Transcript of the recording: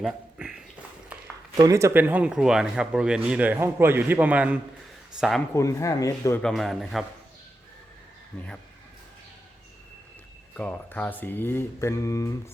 และ ตรงนี้จะเป็นห้องครัวนะครับ บริเวณนี้เลยห้องครัวอยู่ที่ประมาณ3คูณ5เมตรโดยประมาณนะครับ นี่ครับ ก็ทาสีเป็น